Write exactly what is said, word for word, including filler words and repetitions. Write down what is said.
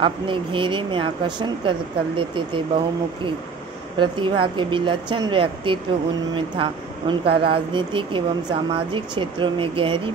अपने घेरे में आकर्षण कर कर लेते थे। बहुमुखी प्रतिभा के विलक्षण व्यक्तित्व उनमें था। उनका राजनीतिक एवं सामाजिक क्षेत्रों में गहरी।